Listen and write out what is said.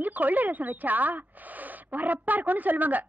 கொள்ளு ரசம் வச்சா வரப்பா இருக்கும்னு சொல்லுவாங்க.